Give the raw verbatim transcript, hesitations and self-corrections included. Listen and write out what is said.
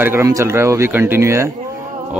कार्यक्रम चल रहा है वो भी कंटिन्यू है।